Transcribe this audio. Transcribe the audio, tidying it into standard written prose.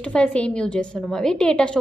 Files ఏం use చేస్తున్నాం అవి డేటా.